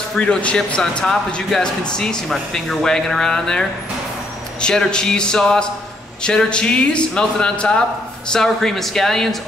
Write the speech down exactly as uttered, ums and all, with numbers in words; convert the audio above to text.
Frito chips on top, as you guys can see. See my finger wagging around on there. Cheddar cheese sauce, cheddar cheese melted on top, sour cream and scallions.